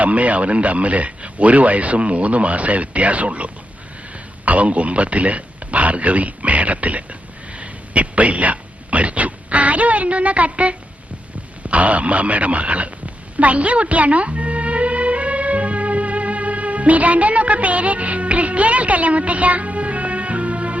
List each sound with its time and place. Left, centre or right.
0.0 s speech: right
13.3 s music: right